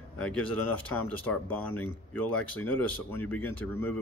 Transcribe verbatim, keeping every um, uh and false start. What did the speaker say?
Uh, it gives it enough time to start bonding. You'll actually notice that when you begin to remove it